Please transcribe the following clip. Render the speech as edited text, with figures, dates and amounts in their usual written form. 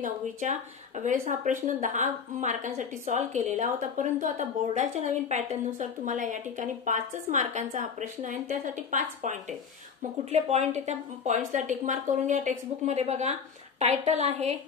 नववीच्या वेळेस हा प्रश्न 10 मार्कांसाठी सॉल्व्ह केलेला होता, परंतु आता बोर्डाच्या नवीन पॅटर्ननुसार तुम्हाला या ठिकाणी 5च मार्कांचा हा प्रश्न आहे आणि त्यासाठी 5 पॉईंट आहेत. मग कुठले पॉईंट आहे त्या पॉईंट्सला टिकमार्क करून घ्या. टेक्स्टबुकमध्ये बघा, टायटल आहे.